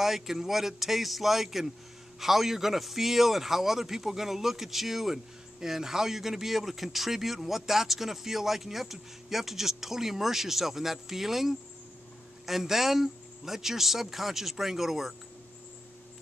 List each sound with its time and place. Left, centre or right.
0.0 s speech: centre